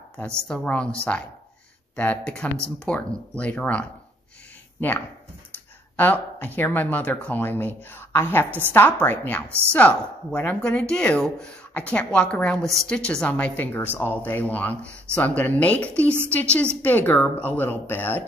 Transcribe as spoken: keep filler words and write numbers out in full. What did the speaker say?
That's the wrong side. That becomes important later on. Now, oh, I hear my mother calling me. I have to stop right now. So what I'm gonna do, I can't walk around with stitches on my fingers all day long. So I'm gonna make these stitches bigger a little bit.